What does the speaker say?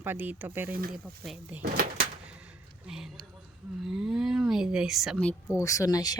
Pa dito pero hindi pa pwede. Ayan. Ah, may puso na siya.